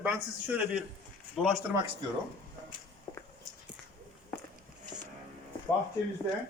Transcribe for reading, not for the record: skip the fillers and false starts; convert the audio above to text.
Ben sizi şöyle bir dolaştırmak istiyorum. Bahçemizde.